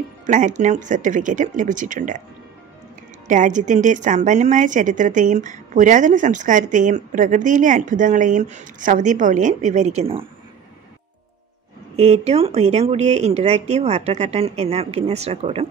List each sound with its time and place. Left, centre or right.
0.3 s a woman's voice: right
3.3 s a woman's voice: right
12.0 s speech: right